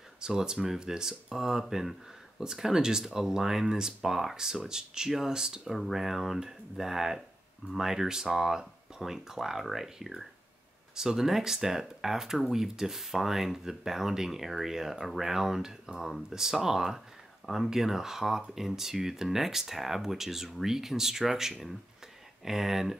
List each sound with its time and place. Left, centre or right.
0.2 s speech: centre